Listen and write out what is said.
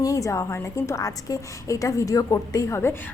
নিয়েই যাওয়া হয় না, কিন্তু আজকে এটা ভিডিও করতেই হবে।